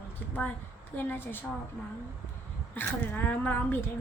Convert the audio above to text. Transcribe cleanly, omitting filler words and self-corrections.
คิดว่าเพื่อนน่าจะชอบมั้ง นะครับเดี๋ยวเรามาลองบิดให้ดู